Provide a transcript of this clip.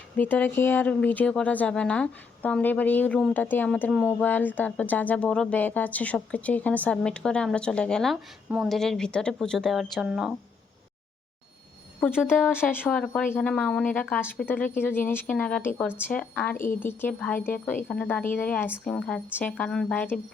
ভিতরে গিয়ে আর ভিডিও করা যাবে না। তো আমরা এবার এই রুমটাতে আমাদের মোবাইল, তারপর যা যা বড় ব্যাগ আছে সব কিছু এখানে সাবমিট করে আমরা চলে গেলাম মন্দিরের ভিতরে পুজো দেওয়ার জন্য। পুজো দেওয়া শেষ হওয়ার পর এখানে মামনিরা কাশ পিতলের কিছু জিনিস কেনাকাটি করছে। আর এইদিকে ভাই দেখো এখানে দাঁড়িয়ে দাঁড়িয়ে আইসক্রিম খাচ্ছে, কারণ বাইরে।